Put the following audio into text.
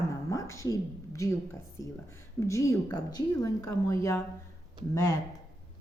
На мак ще й бджілка сіла. Бджілка, бджілонька моя, мед.